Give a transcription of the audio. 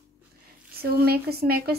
So, mekos-mekos.